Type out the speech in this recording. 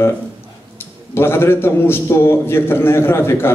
Благодаря тому, что векторная графика